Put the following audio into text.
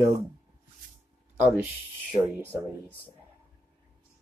I'll just show you some of these.